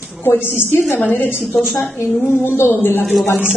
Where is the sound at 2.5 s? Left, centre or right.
Left.